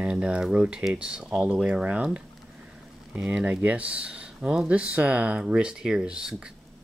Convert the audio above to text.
And rotates all the way around. And I guess, well, this wrist here is